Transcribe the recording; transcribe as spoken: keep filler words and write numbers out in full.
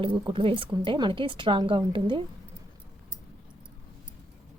కుట్లు వేసుకుంటే మనకి స్ట్రాంగ్గా ఉంటుంది.